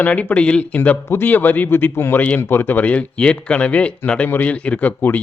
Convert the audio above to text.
அதன் அடிப்படையில் இந்த புதிய வரி விதிப்பு முறையின் பொறுத்தவரையில் ஏற்கனவே நடைமுறையில் இருக்கக்கூடிய